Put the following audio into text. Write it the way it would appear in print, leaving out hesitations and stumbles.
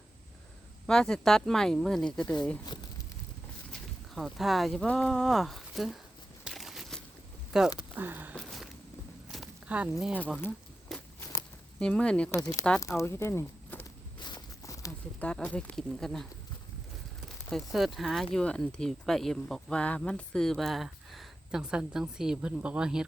ว่าสิตัดใหม่มื้อนี้ก็เลย เขาท่าอยู่บ่ คือ ก็ ข้านแน่บ่ฮะ นี่มื้อนี้ก็สิตัดเอาอยู่เด้อนี่ ก็สิตัดเอาไปกินกันนะ ไปเสิร์ชหาอยู่อันที่ป้าเอ็มบอกว่ามันซื้อว่า จังสันจังสีเพิ่นบอกว่าเห็ด